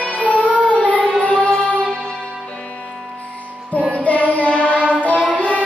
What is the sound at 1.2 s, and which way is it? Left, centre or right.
Music, left.